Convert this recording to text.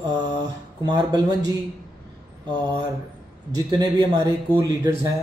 कुमार बलवंत जी और जितने भी हमारे कोर लीडर्स हैं।